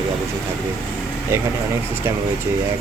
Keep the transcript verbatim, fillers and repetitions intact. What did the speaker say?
অবশ্যই থাকবে। এখানে অনেক সিস্টেম রয়েছে। এক।